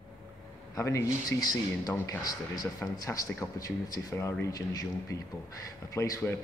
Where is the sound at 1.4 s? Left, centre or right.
Left.